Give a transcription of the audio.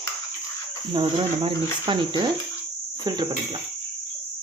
இன்னொரு தடவை இந்த மாதிரி மிக்ஸ் பண்ணிவிட்டு ஃபில்ட்ரு பண்ணிக்கலாம்.